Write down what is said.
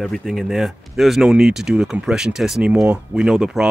Everything in there. There's no need to do the compression test anymore. We know the problem.